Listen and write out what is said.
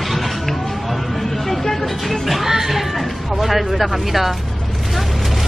잘 놀다 갑니다.